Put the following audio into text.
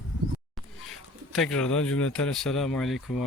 Tekrardan cümleten Esselamu Aleyküm.